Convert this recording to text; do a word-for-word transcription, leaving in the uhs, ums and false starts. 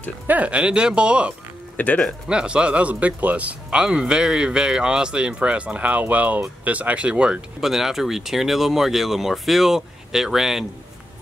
Yeah, and it didn't blow up. It didn't. No, so that, that was a big plus. I'm very, very honestly impressed on how well this actually worked. But then after we tuned it a little more, gave it a little more feel, it ran.